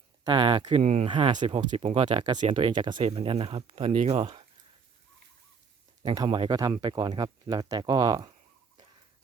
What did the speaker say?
ถ้าขึ้น50-60ผมก็จะเกษียณตัวเองจากเกษตรเหมือนกันนะครับ ตอนนี้ก็ ยังทำไหวก็ทำไปก่อนครับแล้วแต่ก็